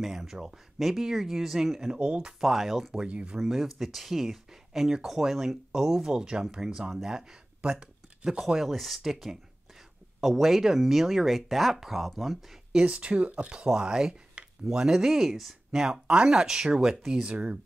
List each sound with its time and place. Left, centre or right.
0.0 s speech: centre
2.4 s speech: centre
3.0 s speech: right
3.3 s speech: centre
8.5 s speech: centre
12.7 s speech: right; by 17.2 s centre
17.2 s speech: right